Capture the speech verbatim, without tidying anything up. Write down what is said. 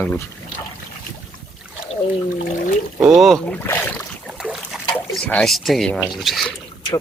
মাগুর। ও, সাইজটা কি মাগুরের!